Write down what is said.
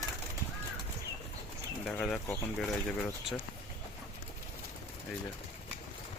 দেখা যাক কখন বেরোয়। যে বেরোচ্ছে, এই যে।